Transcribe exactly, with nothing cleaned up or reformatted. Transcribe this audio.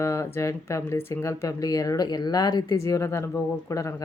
Joint family, single family, ಎರಡು ಎಲ್ಲ ರೀತಿ ಜೀವನದ ಅನುಭವಗಳು ಕೂಡ ನನಗೆ.